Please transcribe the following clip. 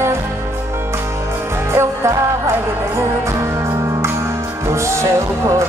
Eu tava aí dentro do seu coração.